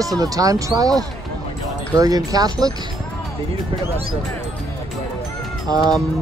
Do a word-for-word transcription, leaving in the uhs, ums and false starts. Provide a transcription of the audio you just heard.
In the time trial, Bergen Catholic. They need to pick up that shirt like right away. Um.